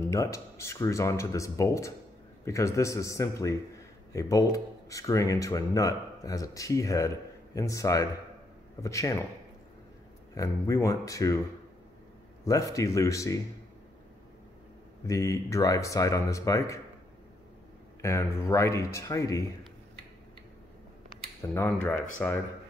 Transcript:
Nut screws onto this bolt, because this is simply a bolt screwing into a nut that has a T-head inside of a channel. And we want to lefty-loosey the drive side on this bike and righty-tighty the non-drive side.